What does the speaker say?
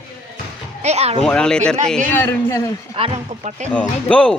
Ay, aram. Bungo ng letter T. Aram ko pati. Oh, go!